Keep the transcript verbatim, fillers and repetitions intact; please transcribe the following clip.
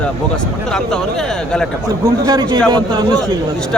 Bogus ಮಾಡ್ತಾರೆ, ಅಂಥವ್ರಿಗೆ ಗಲಾಟೆ ಮಾಡ್ತಾರೆ. ಗುಂಪುಗಾರಿಕೆ ಇದೆ ಅಂತ ಅನ್ನಿಸ್ಲಿಲ್ವಾ? ನಿಷ್ಠಾ.